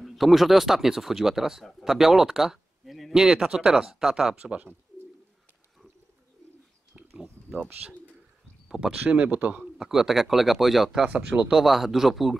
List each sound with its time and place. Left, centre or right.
0.0 s speech: centre
4.4 s speech: centre
8.6 s a sound: centre
9.0 s speech: right
9.8 s speech: centre
11.1 s speech: centre